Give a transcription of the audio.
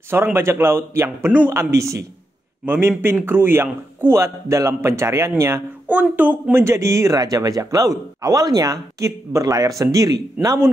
Seorang bajak laut yang penuh ambisi, memimpin kru yang kuat dalam pencariannya untuk menjadi raja bajak laut. Awalnya, Kid berlayar sendiri, namun